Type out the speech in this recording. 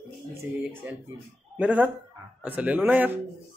चाहिए एक सेल्फी। मेरे साथ? अच्छा ले लो ना यार।